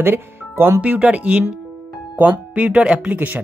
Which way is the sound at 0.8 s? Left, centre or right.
Right.